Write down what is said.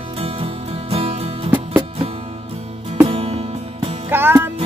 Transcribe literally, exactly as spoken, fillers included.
Kami.